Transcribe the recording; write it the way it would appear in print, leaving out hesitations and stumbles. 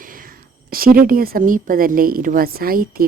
ಶಿರಡಿಯ ಸಮೀಪದಲ್ಲೇ ಇರುವ ಸಾಯಿ.